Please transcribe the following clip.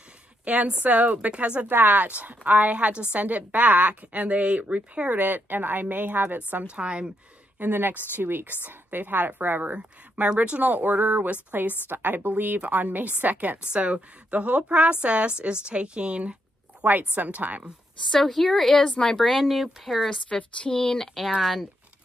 And so because of that, I had to send it back and they repaired it, and I may have it sometime in the next 2 weeks. They've had it forever. My original order was placed, I believe, on May 2nd. So the whole process is taking quite some time. So here is my brand new Paris 15, and